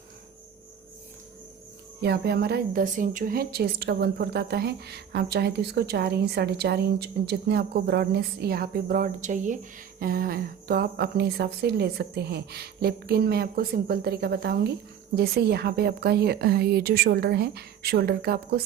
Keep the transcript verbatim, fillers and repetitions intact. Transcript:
यहाँ पे हमारा दस इंच जो है चेस्ट का वन फोर्थ आता है। आप चाहे तो इसको चार इंच, साढ़े चार इंच, जितने आपको ब्रॉडनेस यहाँ पे ब्रॉड चाहिए तो आप अपने हिसाब से ले सकते हैं। लेकिन मैं आपको सिंपल तरीका बताऊंगी। जैसे यहाँ पे आपका ये ये जो शोल्डर है, शोल्डर का आपको।